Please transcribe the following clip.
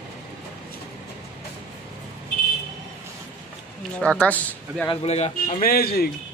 आकाश, अभी आकाश बोलेगा अमेजिंग।